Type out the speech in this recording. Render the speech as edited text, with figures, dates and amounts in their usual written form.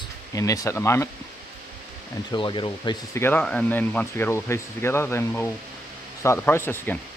In this at the moment until I get all the pieces together, and then once we get all the pieces together, then we'll start the process again.